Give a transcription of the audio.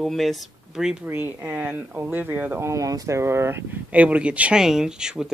Miss BreeBree and Olivia are the only ones that were able to get changed with